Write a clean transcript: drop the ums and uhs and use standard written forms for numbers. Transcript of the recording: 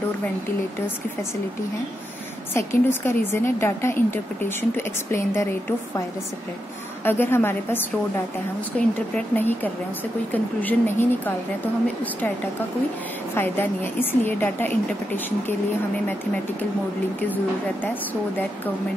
और वेंटिलेटर्स की फैसिलिटी है। सेकंड उसका रीज़न है data interpretation to explain the rate of virus spread. अगर हमारे पास रॉ डाटा है, हम उसको इंटरप्रेट नहीं कर रहे हैं, उससे कोई कंक्लूजन नहीं निकाल रहे हैं, तो हमें उस डाटा का कोई फ़ायदा नहीं है। इसलिए डाटा इंटरप्रिटेशन के लिए हमें मैथमेटिकल मॉडलिंग की ज़रूरत है, so that government.